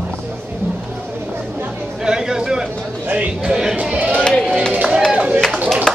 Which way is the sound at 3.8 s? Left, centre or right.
Right.